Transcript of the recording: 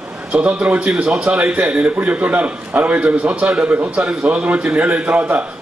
స్వతంత్రం వచ్చింది సంవత్సరాలు అయితే నేను ఎప్పుడు చెప్తుంటాను, 69 సంవత్సరాలు 70 సంవత్సరాలు స్వతంత్రం వచ్చిన ఏళ్ళు అయిన తర్వాత.